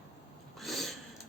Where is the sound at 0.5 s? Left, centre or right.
Centre.